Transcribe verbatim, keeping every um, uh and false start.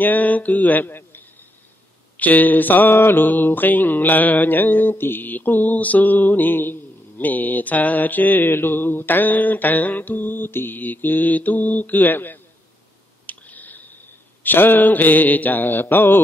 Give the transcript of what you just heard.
Nhá cứ chỉ sao lù khinh là nhá tỷ cú su ni mẹ cha chê lù tan tan tu tỷ cứ tu cứ sinh hệ cha bao.